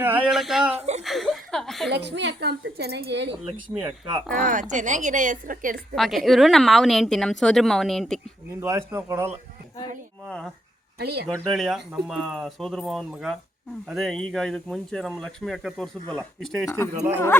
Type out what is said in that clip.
ಹೇಳಕ್ಕ. ಲಕ್ಷ್ಮಿ ಅಕ್ಕ ಅಂತ ಚೆನ್ನಾಗಿ ಹೇಳಿ. ಲಕ್ಷ್ಮಿ ಅಕ್ಕ. ಹಾ, ಚೆನ್ನಾಗಿರೋ ಹೆಸರು ಕೆಡಿಸ್ತಾರೆ. ಓಕೆ, ಇವರು ನಮ್ಮ ಮಾವನ ಹೆಂಡ್ತಿ, ನಮ್ಮ ಸೋದ್ರ ಮಾವನ ಹೆಂಡ್ತಿ. ನಿಂದು ವಾಯ್ಸ್ ನಾವು ಕೊಡಲ್ಲ. ನಮ್ಮ ದೊಡ್ಡಳಿಯ, ನಮ್ಮ ಸೋದರ ಮಾವನ ಮಗ. ಅದೇ ಈಗ ಇದಕ್ ಮುಂಚೆ ನಮ್ಮ ಲಕ್ಷ್ಮಿ ಅಕ್ಕ ತೋರ್ಸಿದ್ವಲ್ಲ, ಇಷ್ಟೇ ಇಷ್ಟಿದ್ರಲ್ಲ.